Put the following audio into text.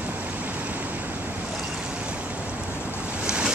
(no speech)